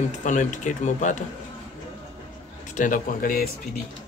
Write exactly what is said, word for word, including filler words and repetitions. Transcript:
Mfano M T K tumeupata, tutaenda kuangalia S P D.